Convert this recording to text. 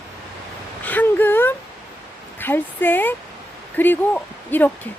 황금, 갈색, 그리고 이렇게.